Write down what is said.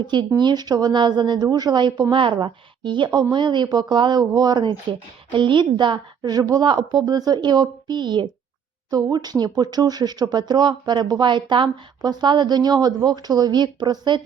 Ті дні, що вона занедужала і померла, її омили і поклали в горниці. Лідда ж була поблизу Іоппії. То учні, почувши, що Петро перебуває там, послали до нього двох чоловік просити.